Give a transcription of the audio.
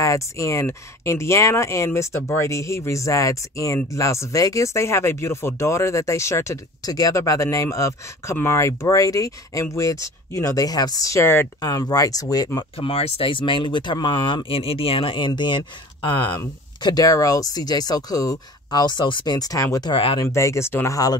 In Indiana, and Mr. Brady, he resides in Las Vegas. They have a beautiful daughter that they share together by the name of Kamari Brady, in which, you know, they have shared rights with. Kamari stays mainly with her mom in Indiana, and then Cordero CJ So Cool also spends time with her out in Vegas during the holiday.